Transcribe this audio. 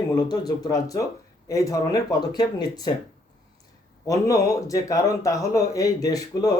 মূলত যুক্তরাজ্য এই ধরনের পদক্ষেপ নিচ্ছে। অন্য যে কারণ তা হলো এই দেশগুলো।